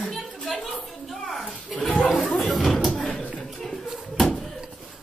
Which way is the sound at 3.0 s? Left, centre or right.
Centre.